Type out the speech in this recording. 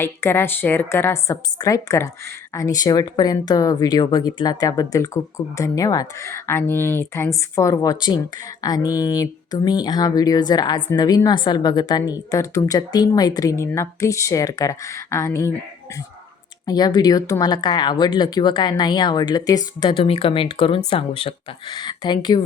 Like करा, share करा, subscribe करा आणि शेवटपर्यंत व्हिडिओ बघितला त्याबद्दल खूप खूप धन्यवाद आणि thanks for watching. आणि तुम्ही हा व्हिडिओ जर आज नवीन असाल बघताना तर तुमच्या 3 मैत्रिणींना प्लीज शेअर करा आणि या व्हिडिओत तुम्हाला काय आवडलं किंवा काय नाही आवडलं ते सुद्धा तुम्ही कमेंट करून सांगू शकता. Thank you.